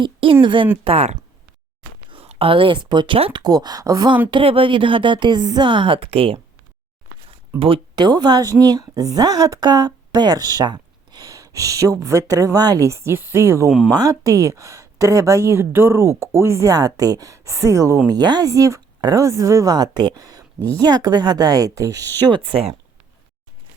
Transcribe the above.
Інвентар. Але спочатку вам треба відгадати загадки. Будьте уважні, загадка перша. Щоб витривалість і силу мати, треба їх до рук узяти, силу м'язів розвивати. Як ви гадаєте, що це?